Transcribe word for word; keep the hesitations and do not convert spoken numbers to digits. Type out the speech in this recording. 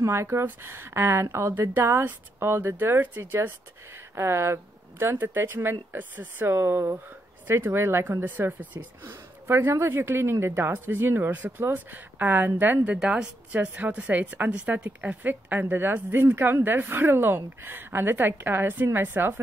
Microbes and all the dust, all the dirt, it just uh, don't attachment so, so straight away like on the surfaces. For example, if you're cleaning the dust with universal cloth, and then the dust just, how to say, it's antistatic effect, and the dust didn't come there for long. And that I uh, seen myself.